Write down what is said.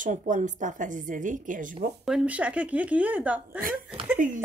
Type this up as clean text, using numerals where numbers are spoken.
شامبوان مصطفى عزيز عليه كيعجبو. والمشعكك ياك هي هذا.